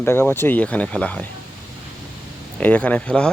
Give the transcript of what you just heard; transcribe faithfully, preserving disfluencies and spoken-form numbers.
দেখা পাচ্ছে, এই এখানে ফেলা হয়, এই এখানে ফেলা হয়।